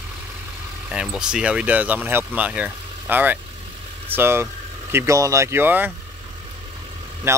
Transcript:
And we'll see how he does. I'm gonna help him out here. All right, so keep going like you are. Now